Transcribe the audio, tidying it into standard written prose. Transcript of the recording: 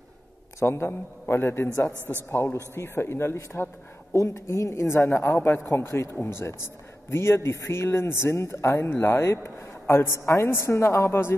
Sondern weil er den Satz des Paulus tief verinnerlicht hat und ihn in seiner Arbeit konkret umsetzt. Wir, die vielen, sind ein Leib, als Einzelne aber sind